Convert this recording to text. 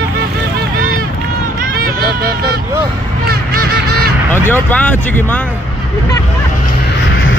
Yo creo que perdió. Nos dio pan, chiquimán.